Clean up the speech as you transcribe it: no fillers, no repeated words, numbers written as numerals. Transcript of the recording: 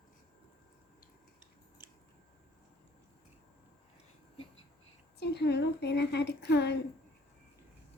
จิ้มทั้งลูกเลยนะคะทุกคน